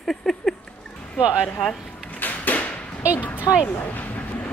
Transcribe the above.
Vad är det här? Äggtimer.